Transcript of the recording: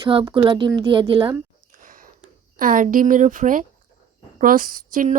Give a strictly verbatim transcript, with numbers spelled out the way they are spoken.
সবগুলা ডিম দিয়ে দিলাম। আর ডিমের উপরে ক্রস চিহ্ন।